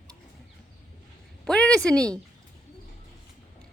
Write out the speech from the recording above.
পড়ে রয়েছে নি?